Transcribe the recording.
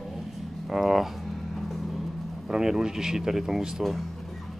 A pro mě je důležitější tady to mužstvo.